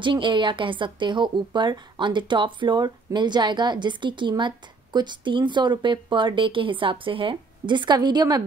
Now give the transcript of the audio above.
Area कह सकते हो, ऊपर on the top floor मिल जाएगा, जिसकी कीमत कुछ 300 रुपये पर डे के हिसाब से है, जिसका वीडियो मैं।